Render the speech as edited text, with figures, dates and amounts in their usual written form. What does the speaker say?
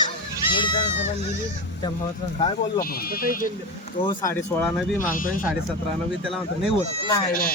जोडीदार जबान दिली त्या भावाचा. काय बोललो पण? तो 16.5 न बी मागतोय आणि 17.5 न बी त्याला म्हणतो नाही होत. नाही.